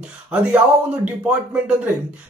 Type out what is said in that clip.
ಅದು ಯಾವ ಒಂದು ಡಿಪಾರ್ಟ್ಮೆಂಟ್ ಅಂದ್ರೆ